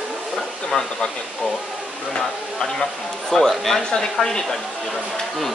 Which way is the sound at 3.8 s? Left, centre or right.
Left.